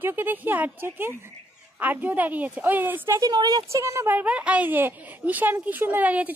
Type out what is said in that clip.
আর্যকে দেখি, আর্যকে, আর্য দাঁড়িয়েছে। ওই স্ট্যাচু নড়ে যাচ্ছে কেন বারবার? এই যে ঈশান কি সুন্দর দাঁড়িয়ে আছে।